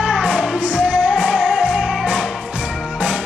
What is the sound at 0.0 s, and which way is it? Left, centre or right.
Music, right.